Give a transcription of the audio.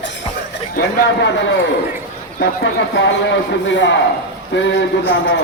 జెండా పాటలో తప్పక పాల్గొవలసిందిగా తెలియజేస్తున్నాము.